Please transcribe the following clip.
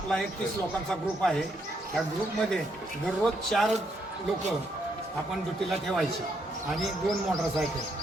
आपला एक 30 लोकांचा ग्रुप आहे. त्या ग्रुपमध्ये दररोज 4 लोक आपण ड्युटीला ठेवायची आणि 2 मोटरसायकल.